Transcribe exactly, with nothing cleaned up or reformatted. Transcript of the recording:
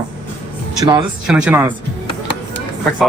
Чиназис чи не чиназис? Так само.